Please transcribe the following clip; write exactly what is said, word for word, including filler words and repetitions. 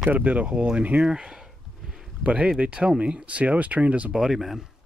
Got a bit of hole in here. But hey, they tell me, see, I was trained as a body man.